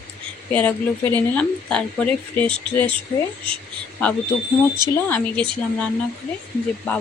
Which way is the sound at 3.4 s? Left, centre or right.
Right.